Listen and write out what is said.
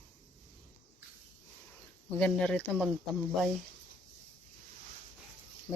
Maganda rito magtambay.